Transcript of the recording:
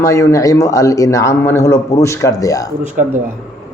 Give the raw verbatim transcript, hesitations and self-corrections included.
ইউনইমু আল ইনআম মানে হলো পুরস্কার দেয়া। পুরস্কার দেওয়া।